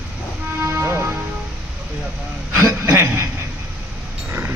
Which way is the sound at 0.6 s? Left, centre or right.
Right.